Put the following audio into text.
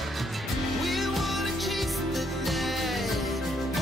We wanna chase the night.